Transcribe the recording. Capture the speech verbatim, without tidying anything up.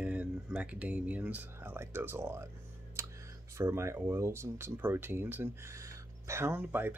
And macadamians, I like those a lot for my oils and some proteins. And pound by